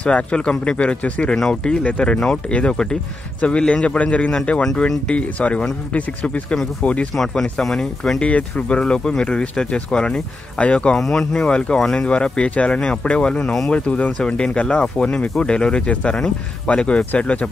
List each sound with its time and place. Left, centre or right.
0.0 s speech: left
1.3 s speech: centre
7.6 s speech: centre
8.2 s speech: left
11.0 s speech: centre
12.1 s speech: left